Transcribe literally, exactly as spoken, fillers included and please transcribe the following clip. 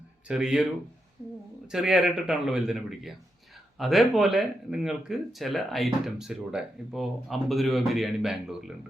ചെറിയൊരു ചെറിയ അരയിട്ടിട്ടാണല്ലോ വലുതിനെ പിടിക്കുക. അതേപോലെ നിങ്ങൾക്ക് ചില ഐറ്റംസിലൂടെ, ഇപ്പോൾ അമ്പത് രൂപ ബിരിയാണി ബാംഗ്ലൂരിലുണ്ട്.